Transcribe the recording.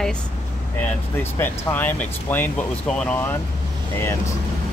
And they spent time, explained what was going on, and